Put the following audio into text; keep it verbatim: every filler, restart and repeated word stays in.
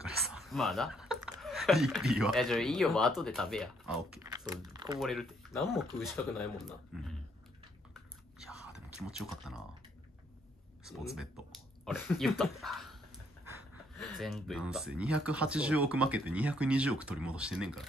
からさ。まあな。ピーピーは。いや、ちょ、いいよ、もう後で食べや。あ、オッケー。そう、こぼれるって。何も食う資格ないもんな。うん。いやー、でも気持ちよかったな、スポーツベッド。あれ、言った。全部言った。なんせにひゃくはちじゅうおく負けてにひゃくにじゅうおく取り戻してんねんから。